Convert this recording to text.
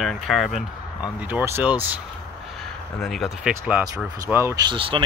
And carbon on the door sills, and then you got the fixed glass roof as well, which is a stunning.